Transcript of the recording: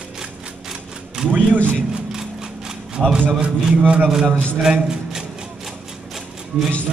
We use it as our vigor, our strength to.